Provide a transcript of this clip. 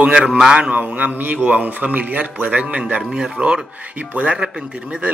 Un hermano, a un amigo, a un familiar pueda enmendar mi error y pueda arrepentirme de